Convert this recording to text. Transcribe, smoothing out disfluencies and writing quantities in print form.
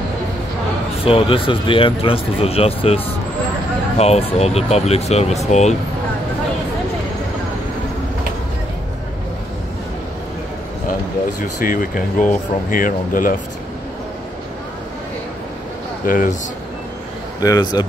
So this is the entrance to the Justice House or the Public Service Hall. And as you see, we can go from here on the left. There is a